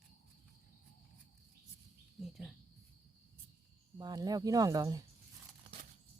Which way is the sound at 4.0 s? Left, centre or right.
Centre.